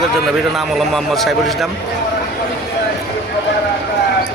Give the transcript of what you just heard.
জন্য। ভিডিও নাম হলো মোহাম্মদ সাইফুল ইসলাম।